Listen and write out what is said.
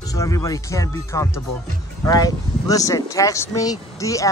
So everybody can be comfortable. All right, listen, text me, DM.